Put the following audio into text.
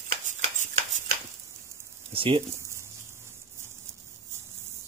You see it?